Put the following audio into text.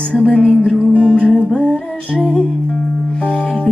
Себе, мій друже, бережи.